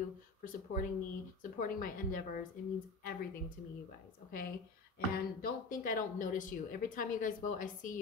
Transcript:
For supporting me, supporting my endeavors. It means everything to me, you guys, okay? And don't think I don't notice you. Every time you guys vote, I see you.